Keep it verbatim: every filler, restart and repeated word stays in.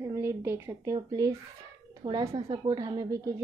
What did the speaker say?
Family देख सकते हो, प्लीज़ थोड़ा सा सपोर्ट हमें भी कीजिए।